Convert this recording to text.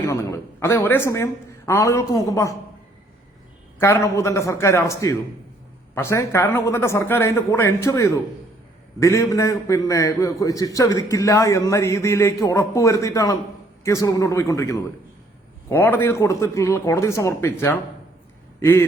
നിങ്ങൾ. അതേ ഒരേ സമയം ആളുകൾക്ക് നോക്കുമ്പോൾ കാരണഭൂതന്റെ സർക്കാർ അറസ്റ്റ് ചെയ്തു. പക്ഷേ കാരണഭൂതന്റെ സർക്കാർ അതിന്റെ കൂടെ എൻഷുർ ചെയ്തു, ദിലീപിനെ പിന്നെ ശിക്ഷ വിധിക്കില്ല എന്ന രീതിയിലേക്ക് ഉറപ്പുവരുത്തിയിട്ടാണ് കേസുകൾ മുന്നോട്ട് പോയിക്കൊണ്ടിരിക്കുന്നത്. കോടതിയിൽ കൊടുത്തിട്ടുള്ള, കോടതിയിൽ സമർപ്പിച്ച ഈ